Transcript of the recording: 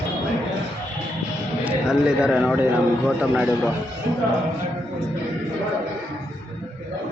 ಅಲ್ಲಿದ್ದಾರೆ ನೋಡಿ ನಮ್ಮ ಗೌತಮ್ ನಾಯ್ಡು ಬ್ರೋ.